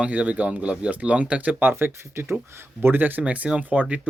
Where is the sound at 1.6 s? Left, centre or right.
Right.